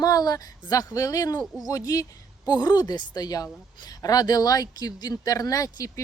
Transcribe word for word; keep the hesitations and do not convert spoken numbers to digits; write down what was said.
За хвилину у воді по груди стояла. Ради лайків в інтернеті.